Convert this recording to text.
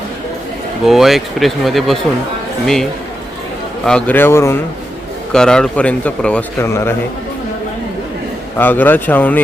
गोवा एक्सप्रेसमध्ये बसून मी आग्र्यावरून कराडपर्यंत प्रवास करणार आहे. आग्रा छावणी.